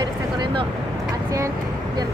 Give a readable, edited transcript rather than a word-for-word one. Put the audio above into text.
Está corriendo a 100.